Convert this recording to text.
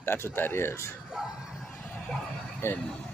That's what that is. And